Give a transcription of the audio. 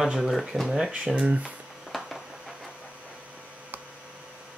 Modular connection.